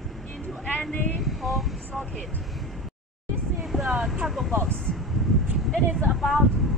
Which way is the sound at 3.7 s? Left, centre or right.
Centre.